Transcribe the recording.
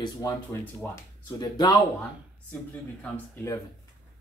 Is 121. So the down one simply becomes 11.